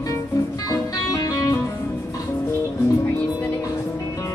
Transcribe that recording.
Are you spending?